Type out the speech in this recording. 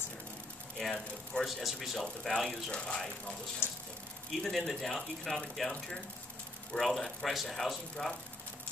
And of course, as a result, the values are high and all those kinds of things. Even in the economic downturn, where all that price of housing dropped,